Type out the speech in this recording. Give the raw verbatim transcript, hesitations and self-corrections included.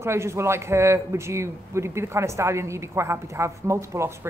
Closures were like her, would you would he be the kind of stallion that you'd be quite happy to have multiple offspring?